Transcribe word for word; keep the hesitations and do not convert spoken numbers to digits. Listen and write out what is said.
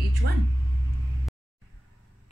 Each one.